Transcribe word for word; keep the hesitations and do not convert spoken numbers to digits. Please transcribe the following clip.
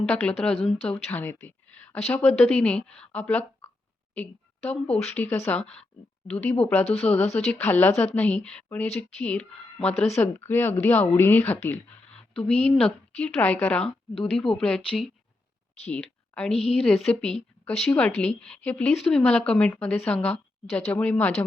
टाकलं तर अजून चव छान येते. अशा पद्धतीने आपला एकदम पौष्टिक असा दुधी भोपळा जो सहजासहजी खाल्ला जात नाही, पण याची खीर मात्र सगळे अगदी आवडीने खातील. तुम्ही नक्की ट्राय करा दुधी भोपळ्याची खीर. आणि ही रेसिपी कशी वाटली हे प्लीज तुम्ही मला कमेंटमध्ये सांगा, ज्याच्यामुळे माझ्या.